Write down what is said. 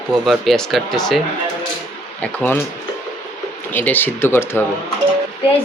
আবার পেঁয়াজ কাটতেছে। এখন এটা সিদ্ধ করতে হবে। পেঁয়াজ।